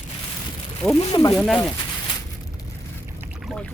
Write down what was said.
엄청 연하네.